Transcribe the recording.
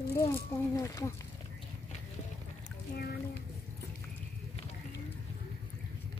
ହେଟା।